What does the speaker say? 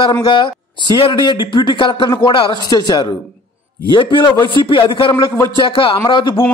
ఆధారంగా CRDA deputy కలెక్టర్ను కూడా arrest చేశారు. ఏపీలో వైసీపీ అధికారంలోకి వచ్చాక అమరావతి భూములు.